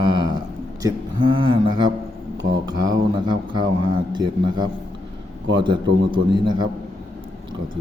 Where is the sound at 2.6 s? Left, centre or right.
Centre.